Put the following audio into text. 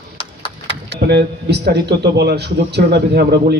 মানে বিস্তারিত তো বলার সুযোগ ছিল না বিধায় আমরা বলি।